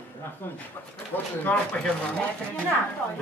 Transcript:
Τώρα που.